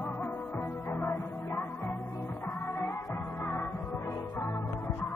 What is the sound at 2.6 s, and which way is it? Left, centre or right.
Music, left.